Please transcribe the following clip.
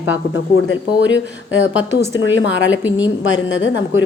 ആക്കും കേട്ടോ. കൂടുതൽ ഇപ്പോൾ ഒരു 10 ദിവസത്തിനുള്ളിൽ മാറാല പിന്നെയും വരുന്നത് നമുക്കൊരു.